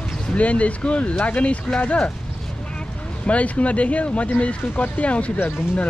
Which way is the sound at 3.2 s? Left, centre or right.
Left.